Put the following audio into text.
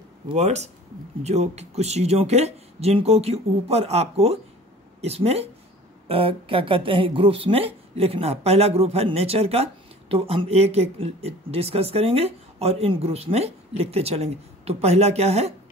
Words जो कुछ चीज़ों के जिनको कि ऊपर आपको इसमें क्या कहते हैं ग्रुप्स में लिखना है। पहला ग्रुप है नेचर का, तो हम एक एक डिस्कस करेंगे और इन ग्रुप्स में लिखते चलेंगे। तो पहला क्या है?